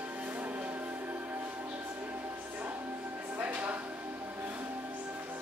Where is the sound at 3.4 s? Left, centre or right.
Right.